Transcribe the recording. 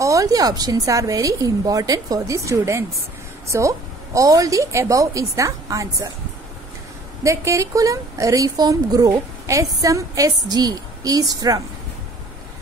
All the options are very important for the students. So, all the above is the answer. The Curriculum Reform Group SMSG is from.